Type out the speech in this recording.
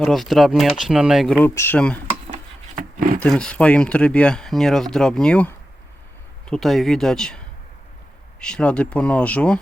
Rozdrabniacz na najgrubszym tym swoim trybie nie rozdrobnił. Tutaj widać ślady po nożu.